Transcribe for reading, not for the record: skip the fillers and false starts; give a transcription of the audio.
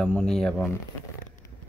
মুনি এবং।